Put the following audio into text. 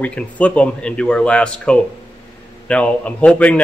We can flip them and do our last coat. Now, I'm hoping